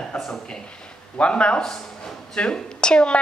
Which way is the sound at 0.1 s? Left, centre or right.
Centre.